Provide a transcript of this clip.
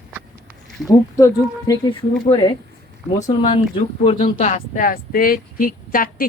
গুপ্ত যুগ থেকে শুরু করে মুসলমান যুগ পর্যন্ত আস্তে আস্তে ঠিক চারটি।